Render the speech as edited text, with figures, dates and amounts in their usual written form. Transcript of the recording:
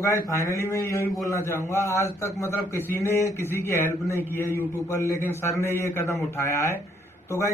Guys finally मैं यही बोलना चाहूंगा, आज तक मतलब किसी ने किसी की हेल्प नहीं की है यूट्यूब पर, लेकिन सर ने ये कदम उठाया है। तो गाइस।